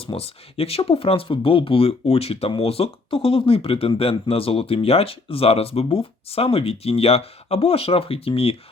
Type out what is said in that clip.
Якщо б у Франс Футбол були очі та мозок, то головний претендент на золотий м'яч зараз би був саме Вітінья або Ашраф Хакімі.